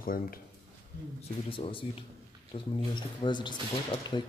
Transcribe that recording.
Räumt. So wie das aussieht, dass man hier stückweise das Gebäude abträgt.